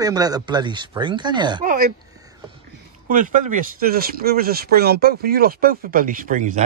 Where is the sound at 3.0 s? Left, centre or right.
Right.